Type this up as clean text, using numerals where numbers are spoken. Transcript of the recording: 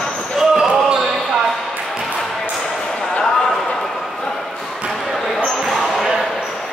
โอ้เลยสัตว์